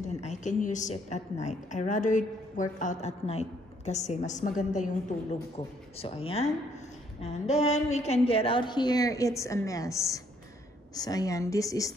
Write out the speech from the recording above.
Then I can use it at night. I rather work out at night kasi mas maganda yung tulog ko. So, ayan. And then we can get out here. It's a mess. So, ayan. This is